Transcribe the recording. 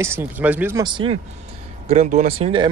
Simples, mas mesmo assim, grandona assim, é.